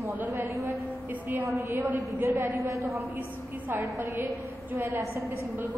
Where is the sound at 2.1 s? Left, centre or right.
Right.